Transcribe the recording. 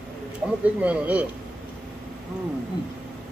I'm a big man on this.